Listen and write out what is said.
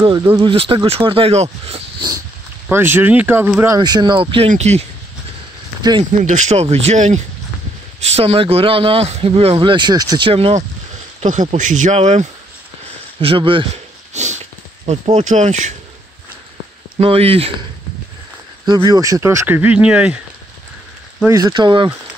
Do 24 października wybrałem się na Opieńki. Piękny deszczowy dzień. Z samego rana byłem w lesie, jeszcze ciemno. Trochę posiedziałem, żeby odpocząć. No i zrobiło się troszkę widniej. No i zacząłem.